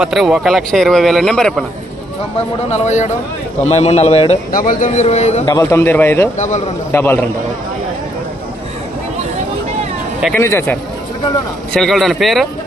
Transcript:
1,20,000. Number చెప్పనా? 9347. 9347. 9925. 9925. 22. 22. ఎక్కడి నుంచి వచ్చారు? చిలకలడోన. పేరు?